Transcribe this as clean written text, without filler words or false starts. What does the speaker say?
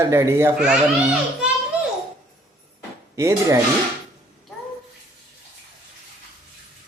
Daddy ఆ ఫ్లవర్ని? ఏది daddy?